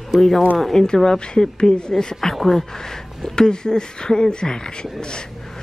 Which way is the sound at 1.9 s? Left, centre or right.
Centre.